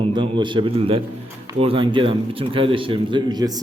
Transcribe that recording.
Ulaşabilirler. Oradan gelen bütün kardeşlerimize ücretsiz.